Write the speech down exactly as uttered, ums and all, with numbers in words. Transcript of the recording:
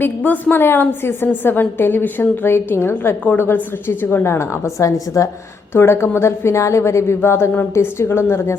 Big boss Malayalam season seven television റേറ്റിംഗിൽ റെക്കോർഡുകൾ സൃഷ്ടിച്ചുകൊണ്ടാണ് അവസാനിച്ചത്. തുടക്കം മുതൽ ഫിനാലെ വരെ വിവാദങ്ങളും ട്വിസ്റ്റുകളും നിറഞ്ഞ.